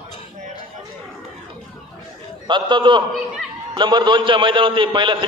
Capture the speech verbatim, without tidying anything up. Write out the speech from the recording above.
आत्ता जो नंबर दोनच्या मैदानावरती पहिल्या.